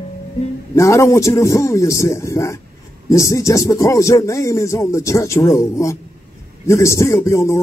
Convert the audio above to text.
Now, I don't want you to fool yourself. You see, just because your name is on the church roll, you can still be on the